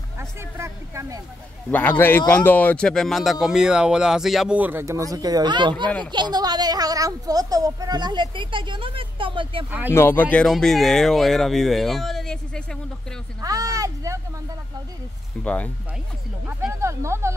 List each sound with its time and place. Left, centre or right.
0.2 s a sound: centre
1.7 s speech: centre; by 9.7 s right
9.7 s speech: centre
9.9 s speech: centre
13.4 s speech: centre
15.4 s speech: centre
16.4 s speech: centre